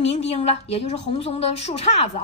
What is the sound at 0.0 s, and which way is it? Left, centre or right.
A woman's voice, centre.